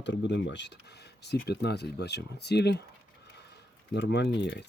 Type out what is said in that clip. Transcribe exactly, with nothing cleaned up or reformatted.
Будемо бачити. Всі п'ятнадцять бачимо цілі, нормальні яйця.